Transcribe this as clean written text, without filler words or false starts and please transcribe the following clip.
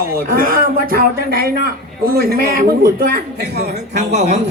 อ้าว บ่เฒ่าจังใดเนาะ โอ้ย แม่มึงพูดตัว แฮงเว้า ทั้งเว้าทั้ง